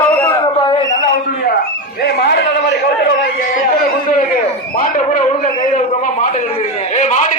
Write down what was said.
நல்லா அவுத்துடியா. ஏய், மாடு நல்ல மாதிரி கவுத்துல உட்காருங்க. குத்துறதுக்கு மாட்டை பூரா ஒழுங்கா கையில இருக்காம மாட்டை கெடுக்கிறீங்க. ஏய், மாட்டு.